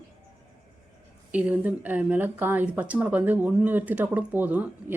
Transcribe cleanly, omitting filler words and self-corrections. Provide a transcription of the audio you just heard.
இது வந்து மிளகாய், இது பச்சை மிளகாய் வந்து ஒன்று எடுத்துக்கிட்டால் கூட போதும்.